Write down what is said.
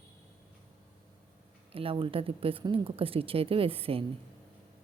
ఇలా ఉల్టా తిప్పేసుకుని ఇంకొక స్టిచ్ అయితే వేసేసేయండి.